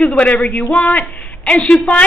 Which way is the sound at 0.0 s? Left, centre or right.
Centre.